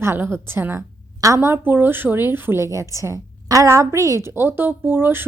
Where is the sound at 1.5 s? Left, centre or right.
Right.